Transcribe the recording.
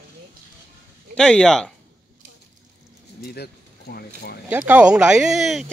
这呀，你咧看咧看咧。这狗王来咧。